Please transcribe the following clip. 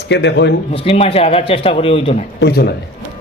আজকে দেখইন, মুসলিম মানষে হাজার চেষ্টা করি অইতো নায়। অইতো নায়।